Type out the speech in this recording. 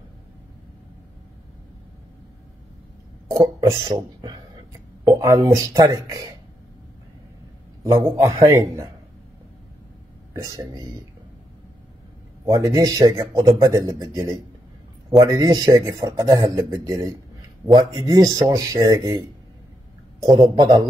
Ku cusub oo aan mushtarik lagu ahaynna la sameeyey. Waan idiin sheegay qodobada la bedelay, waan idiin sheegay farqadaha la bedelay, waan idiin soo sheegay qodobada.